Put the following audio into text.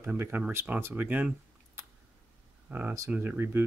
And become responsive again as soon as it reboots.